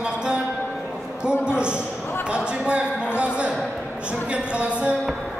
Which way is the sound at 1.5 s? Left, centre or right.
Centre.